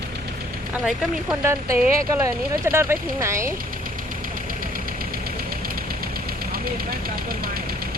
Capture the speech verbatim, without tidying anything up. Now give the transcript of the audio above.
อะไรก็มีคนเดินเตะก็เลยอันนี้เราจะเดินไปถึงไหน เอามีดไหมตัดต้นไม้